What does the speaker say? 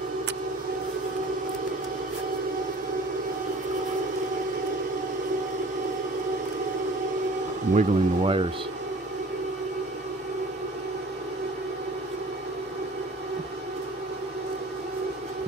I'm wiggling the wires.